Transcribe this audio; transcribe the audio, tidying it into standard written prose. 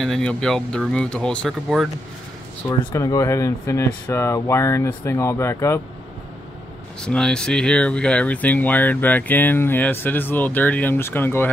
And then you'll be able to remove the whole circuit board. So we're just going to go ahead and finish wiring this thing all back up. So now you see here we got everything wired back in. Yes, it is a little dirty. I'm just going to go ahead